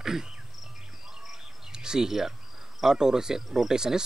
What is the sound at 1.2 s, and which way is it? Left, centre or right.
Insect, centre.